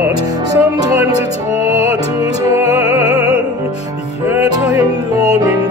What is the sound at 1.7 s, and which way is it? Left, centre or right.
Music, left.